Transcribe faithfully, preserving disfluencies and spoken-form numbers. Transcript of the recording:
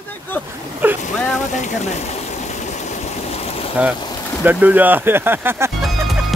मैं आवा कहीं करना है। हाँ डड्डू जा रहा।